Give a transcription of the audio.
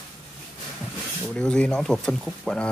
Đồ DOG nó thuộc phân khúc gọi là.